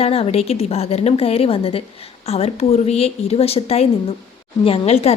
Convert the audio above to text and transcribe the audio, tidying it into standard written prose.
അവിടേക്ക് ദിവാകരനും കയറി വന്നത്. അവർ പൂർവിയെ ഇരുവശത്തായി നിന്നു. ഞങ്ങൾക്കറിയാം.